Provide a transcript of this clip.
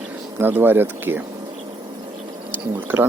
На два рядки. От, кран.